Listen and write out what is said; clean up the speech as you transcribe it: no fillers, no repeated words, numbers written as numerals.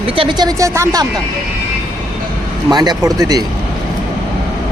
बिचा बिचा बिचा, थांब थांब थांब. मांड्या फोडते ते.